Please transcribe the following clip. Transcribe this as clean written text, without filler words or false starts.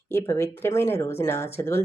ఈ పవిత్రమైన రోజున చదువుల.